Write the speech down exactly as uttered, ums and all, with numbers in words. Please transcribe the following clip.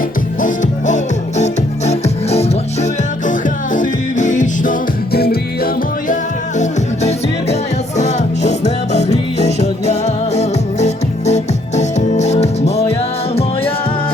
Хочу я кохати вічно, ти мрія моя, ти зірка ясна, що з неба гріє щодня. Моя, моя.